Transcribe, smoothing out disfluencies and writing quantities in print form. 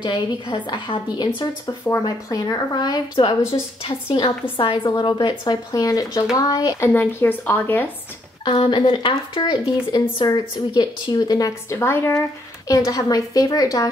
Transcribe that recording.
Day because I had the inserts before my planner arrived. So I was just testing out the size a little bit. So I planned July, and then here's August. And then after these inserts, we get to the next divider, and I have my favorite